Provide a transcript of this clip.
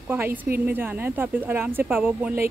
आपको high speed में जाना है तो आप आराम से power boat like.